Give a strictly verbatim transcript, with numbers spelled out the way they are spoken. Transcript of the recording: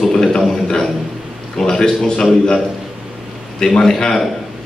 Nosotros estamos entrando con la responsabilidad de manejar.